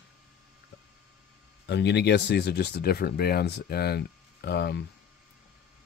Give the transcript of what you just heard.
I'm going to guess these are just the different bands, and